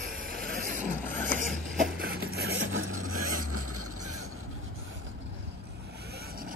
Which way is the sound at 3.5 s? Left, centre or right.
Right.